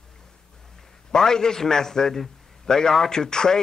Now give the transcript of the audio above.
By this method, they are to train.